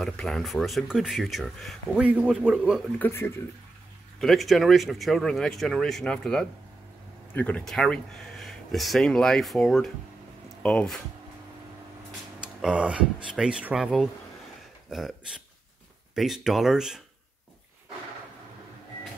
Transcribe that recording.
A plan for us a good future. But what good future? The next generation of children, the next generation after that, you're going to carry the same lie forward of space travel, space dollars.